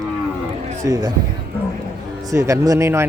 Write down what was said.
ซื้อกันหมื่นน้อยๆ